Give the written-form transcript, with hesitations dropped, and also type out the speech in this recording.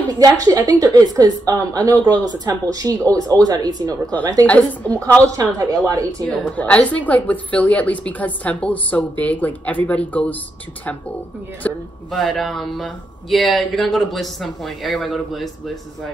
Actually, I think there is, because I know a girl goes to Temple. She always, always at 18 over club. I think because college towns have a lot of 18 over clubs. I just think like with Philly, at least, because Temple is so big, like everybody goes to Temple. Yeah. But yeah, you're gonna go to Bliss at some point. Everybody go to Bliss. Bliss is like.